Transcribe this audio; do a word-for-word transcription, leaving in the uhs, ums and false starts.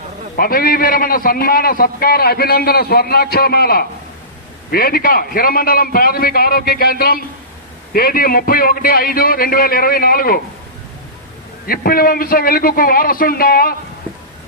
పదవీ విరమణ సన్మాన సత్కార అభినందన స్వర్ణాక్షరమాల. వేదిక హిరమండలం ప్రాథమిక ఆరోగ్య కేంద్రం. తేదీ ముప్పై ఒకటి ఐదు రెండు వేల ఇరవై నాలుగు. ఇప్పిలి వంశ వెలుగుకు వారసుండా.